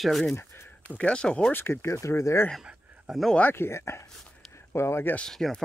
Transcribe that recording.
I mean, I guess a horse could get through there. I know I can't. Well, I guess, you know, if